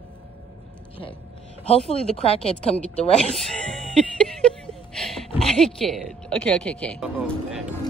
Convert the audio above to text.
Okay. Hopefully the crackheads come get the rest. I can't. Okay.